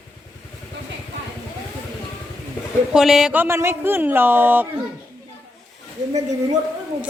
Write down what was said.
โคเลก็มันไม่ขึ้นหรอก มันจะรวด